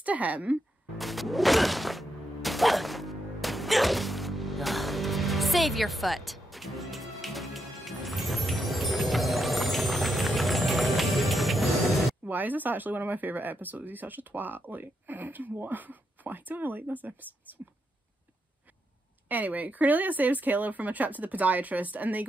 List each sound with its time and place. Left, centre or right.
0.0 s speech: right
0.9 s music: centre
12.3 s speech: right
19.2 s speech: right